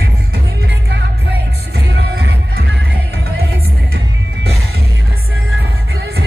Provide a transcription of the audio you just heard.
We make our breaks if you don't like that, I hate wasted. Leave us alone, 'cause